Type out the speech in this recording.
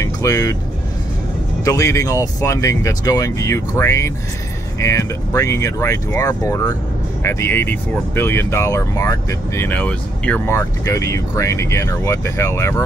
Include deleting all funding that's going to Ukraine and bringing it right to our border at the $84 billion mark that, you know, is earmarked to go to Ukraine again or what the hell ever.